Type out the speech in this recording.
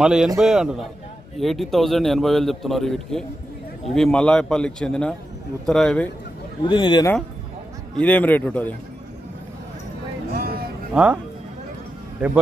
మళ్ళీ 80 అంటున్నా, 80,000 80,000 చెప్తున్నారు వీటికి. ఇవి మల్లాయపల్లికి చెందిన ఉత్తరాయవి. ఇది ఇదేనా? ఇదేం రేటు ఉంటుంది?